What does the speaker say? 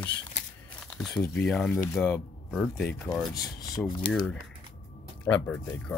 This was beyond the birthday cards. So weird. Not birthday card.